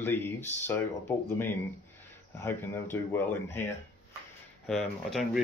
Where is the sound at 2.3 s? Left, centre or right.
Centre.